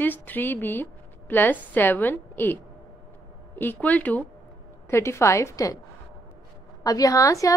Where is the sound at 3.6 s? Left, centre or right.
Left.